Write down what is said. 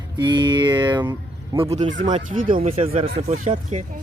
І ми будемо знімати відео, ми зараз на площадці.